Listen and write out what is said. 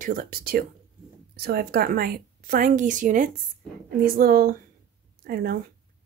Tulips too. So I've got my Flying Geese units and these little, I don't know,